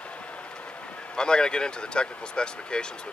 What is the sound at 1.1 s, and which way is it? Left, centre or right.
Speech, left.